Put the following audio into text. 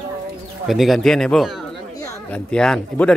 Ganti-gantian ya, Bu? Gantian. Ibu dari